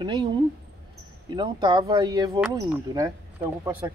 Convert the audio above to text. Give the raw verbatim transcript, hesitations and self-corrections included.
Nenhum e não tava aí evoluindo, né? Então eu vou passar aqui.